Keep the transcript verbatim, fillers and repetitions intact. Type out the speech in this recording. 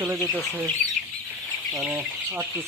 চলে যেতেছে, মানে আট পিস।